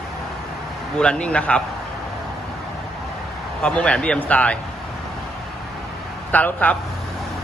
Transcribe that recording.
Blue Running นะครับ พร้อมวงแหวน BM Style สตาร์ทรถครับ